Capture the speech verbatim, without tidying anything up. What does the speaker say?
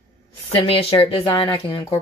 Send me a shirt design. I can incorporate.